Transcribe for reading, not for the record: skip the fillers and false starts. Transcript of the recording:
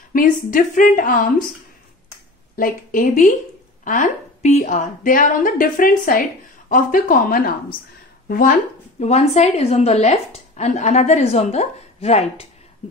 Means different arms like AB and PR. They are on the different side of the common arms. One side is on the left and another is on the right.